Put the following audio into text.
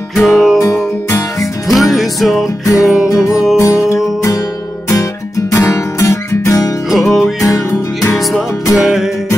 Go, please don't go. Oh, you ease my pain.